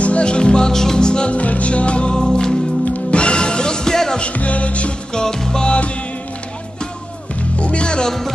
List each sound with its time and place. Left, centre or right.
0.0 s music: left
1.3 s music: left; by 4.2 s centre
4.2 s music: left
5.1 s music: centre
7.5 s music: left